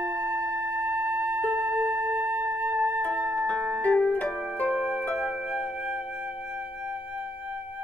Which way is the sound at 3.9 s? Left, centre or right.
Centre.